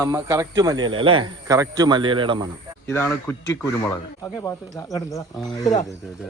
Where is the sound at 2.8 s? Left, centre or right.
Centre.